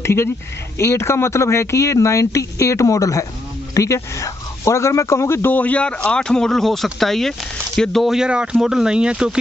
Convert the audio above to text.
ठीक है जी। 8 का मतलब है कि ये 98 मॉडल है, ठीक है। और अगर मैं कहूँ कि 2008 मॉडल हो सकता है, ये 2008 मॉडल नहीं है, क्योंकि।